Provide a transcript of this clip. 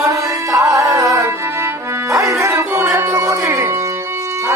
పై.